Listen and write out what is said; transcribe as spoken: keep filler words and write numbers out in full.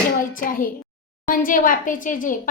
ठेवायचे आहे. म्हणजे वाफेचे जे.